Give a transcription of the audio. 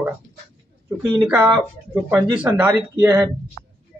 क्योंकि इनका जो पंजी संधारित किए हैं।